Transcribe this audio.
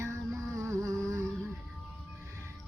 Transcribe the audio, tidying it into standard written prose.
আমার।